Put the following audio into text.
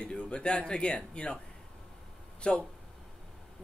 Do, but that's, again, you know, so.